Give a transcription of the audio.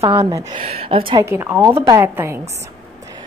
Refinement of taking all the bad things.